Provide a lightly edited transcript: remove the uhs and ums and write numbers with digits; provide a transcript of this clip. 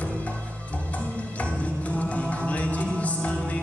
Добрый путник, войди в славный.